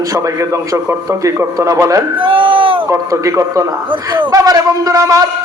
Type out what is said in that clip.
সবাইকে ধ্বংস করতো কি করতো না বলেন? করতো কি করতো না? বাবারে বন্ধুরা আমার।